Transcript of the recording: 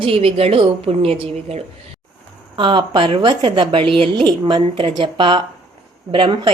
ಜೀವಿಗಳು ಪುಣ್ಯಜೀವಿಗಳು. ಆ ಪರ್ವತದ ಬಳಿಯಲ್ಲಿ ಮಂತ್ರ ಜಪ, ಬ್ರಹ್ಮ.